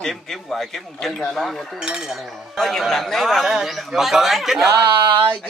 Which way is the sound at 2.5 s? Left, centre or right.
Centre.